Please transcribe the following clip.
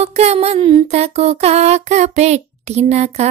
లోకమంతకు కాక పెట్టిన.